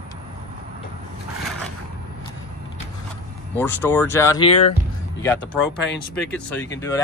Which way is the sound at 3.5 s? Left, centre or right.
Centre.